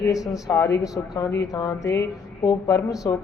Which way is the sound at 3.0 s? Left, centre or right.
Left.